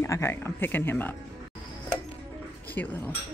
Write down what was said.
Okay, I'm picking him up. Cute little.